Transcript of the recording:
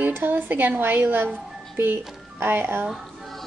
You tell us again why you love BIL?